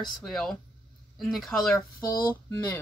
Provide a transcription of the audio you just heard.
Wheel in the color Full Moon.